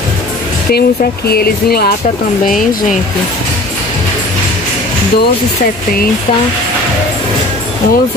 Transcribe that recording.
Temos aqui eles em lata também, gente. 12,70,